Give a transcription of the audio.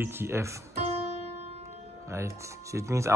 Key F, right? So it means I